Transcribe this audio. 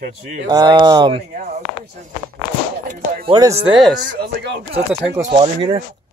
What is this? Is that the tankless water heater?